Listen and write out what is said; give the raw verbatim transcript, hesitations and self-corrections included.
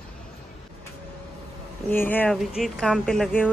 ये है अभिजीत, काम पे लगे हुए।